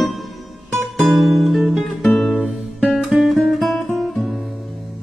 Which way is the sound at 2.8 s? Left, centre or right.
Centre.